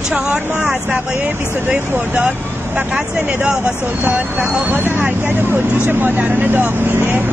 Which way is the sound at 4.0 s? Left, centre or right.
Right.